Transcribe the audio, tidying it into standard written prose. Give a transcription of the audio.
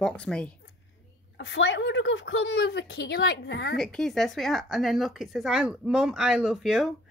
Box me. I thought it would have come with a key like that. You get keys there, sweetheart. And then look, it says, Mum, I love you.